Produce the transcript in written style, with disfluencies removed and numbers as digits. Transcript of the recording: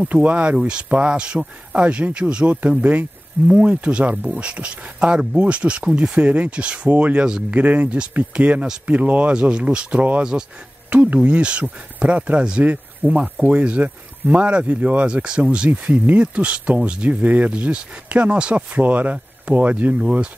Pontuar o espaço, a gente usou também muitos arbustos. Arbustos com diferentes folhas, grandes, pequenas, pilosas, lustrosas, tudo isso para trazer uma coisa maravilhosa que são os infinitos tons de verdes que a nossa flora pode nos